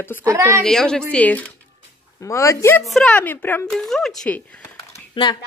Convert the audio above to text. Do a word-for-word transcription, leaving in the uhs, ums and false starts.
Сколько у меня? Я уже все их. Молодец, Рами, прям везучий. На.